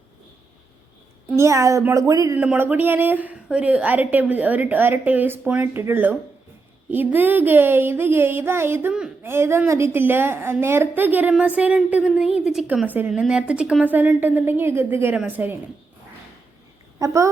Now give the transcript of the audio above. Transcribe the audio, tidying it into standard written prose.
ഇനി മുളക് പൊടി ഇട്ടിട്ടുണ്ട്. മുളക് പൊടി ഞാൻ ഒരു അര ടേബിൾ സ്പൂൺ ഇട്ടിട്ടുള്ളൂ. ഇതും ഏതാണെന്ന് അറിയത്തില്ല. നേരത്തെ ഗരം മസാല ഇട്ടെന്നുണ്ടെങ്കിൽ ഇത് ചിക്കൻ മസാലയാണ്. നേരത്തെ ചിക്കൻ മസാല ഇട്ടെന്നുണ്ടെങ്കിൽ ഇത് ഗരം മസാലയാണ്. അപ്പോൾ.